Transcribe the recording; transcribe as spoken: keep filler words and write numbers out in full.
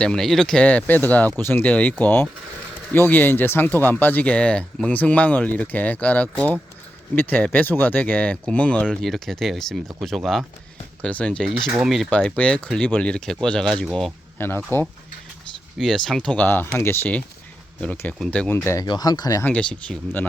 때문에 이렇게 베드가 구성되어 있고, 여기에 이제 상토가 안 빠지게 멍석망을 이렇게 깔았고 밑에 배수가 되게 구멍을 이렇게 되어 있습니다. 구조가. 그래서 이제 이십오 밀리미터 파이프에 클립을 이렇게 꽂아 가지고 해놨고, 위에 상토가 한 개씩 이렇게 군데군데 요 한 칸에 한 개씩 지금 넣어놨.